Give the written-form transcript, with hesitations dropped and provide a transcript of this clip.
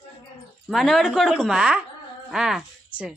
మనవడి కొడుకుమా? సరే.